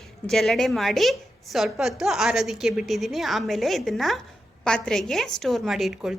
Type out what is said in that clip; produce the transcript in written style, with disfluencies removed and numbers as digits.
ಜಲ್ಲಡೆ ಮಾಡಿ ಸ್ವಲ್ಪ ಹೊತ್ತು ಆರೋದಕ್ಕೆ ಬಿಟ್ಟಿದ್ದೀನಿ. ಆಮೇಲೆ ಇದನ್ನು ಪಾತ್ರೆಗೆ ಸ್ಟೋರ್ ಮಾಡಿ ಇಟ್ಕೊಳ್ತೀನಿ.